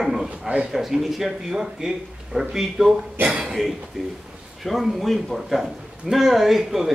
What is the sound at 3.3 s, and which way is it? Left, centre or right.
Speech, centre.